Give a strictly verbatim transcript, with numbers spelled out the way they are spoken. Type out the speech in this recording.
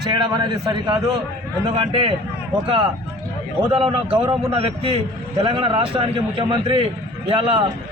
చేయడం అనేది సరికాదు. ఎందుకంటే ఒక హోదాలో ఉన్న, గౌరవం ఉన్న వ్యక్తి, తెలంగాణ రాష్ట్రానికి ముఖ్యమంత్రి ఇవాళ.